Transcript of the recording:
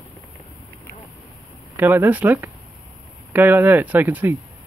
Go like this, look. Go like that so I can see.